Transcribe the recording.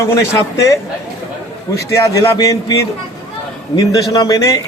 জনগণের স্বার্থে কুষ্টিয়া জেলা বিএনপির নির্দেশনা মেনে।